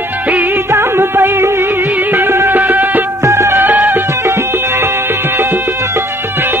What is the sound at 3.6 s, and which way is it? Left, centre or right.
Music, right.